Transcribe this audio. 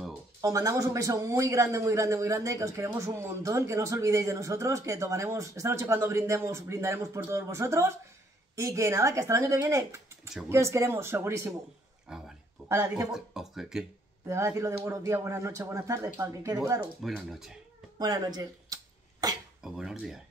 Os mandamos un beso muy grande, muy grande, muy grande, que os queremos un montón, que no os olvidéis de nosotros, que tomaremos esta noche cuando brindemos, brindaremos por todos vosotros. Y que nada, que hasta el año que viene, ¿Seguro? Que os queremos, segurísimo. Ah, vale. Pues, Ahora, dice ¿qué? Te va a decir lo de buenos días, buenas noches, buenas tardes, para que quede claro. Buenas noches. Buenas noches. O buenos días.